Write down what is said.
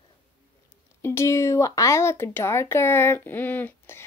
Do I look darker?